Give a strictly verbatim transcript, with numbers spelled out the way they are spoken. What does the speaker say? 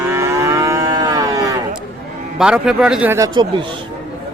বারো ফেব্রুয়ারি দুই হাজার চব্বিশ।